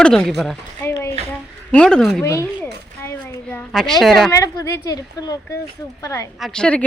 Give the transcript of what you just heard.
ഇങ്ങോട്ട് നോക്കി പറ, ഇങ്ങോട്ട് നോക്കി പറ. അക്ഷര. അമ്മയുടെ പുതിയ ചെരുപ്പ് നോക്ക്, സൂപ്പറായി. അക്ഷരക്ക്.